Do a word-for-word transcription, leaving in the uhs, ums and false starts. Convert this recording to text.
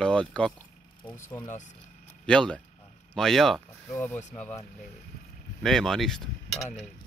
Radit, kako? Po svom nasu. Jel da? Ma ja? Pa probao sam van, ne. Nema ništa. Pa ne.